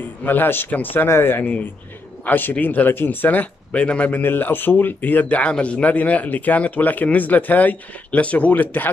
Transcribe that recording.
ملهاش كم سنة، يعني 20 30 سنة، بينما من الأصول هي الدعامة المرنة اللي كانت، ولكن نزلت هاي لسهولة.